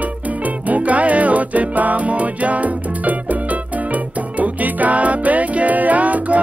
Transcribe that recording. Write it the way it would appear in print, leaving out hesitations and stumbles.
mukae wote pamoja. Ukikaa peke yako.